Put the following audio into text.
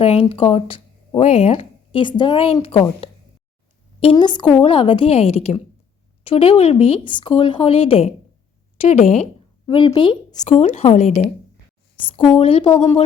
Raincoat? Where is the raincoat? ഇന്ന് school അവധിയായിരിക്കും. Today will be school holiday. Today will be school holiday. സ്കൂളിൽ പോകുമ്പോൾ.